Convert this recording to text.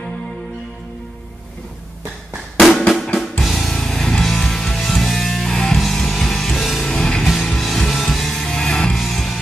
(no speech)